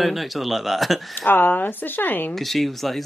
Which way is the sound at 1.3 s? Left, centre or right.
Left.